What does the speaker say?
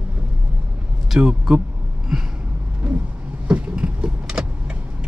Cukup.